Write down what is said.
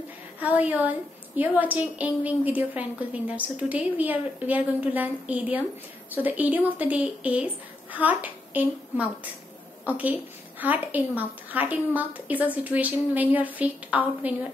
How are you all? You're watching Engwing with your friend Kulvinder. So today we are going to learn idiom. So the idiom of the day is heart in mouth. Okay, heart in mouth. Heart in mouth is a situation when you are freaked out, when you are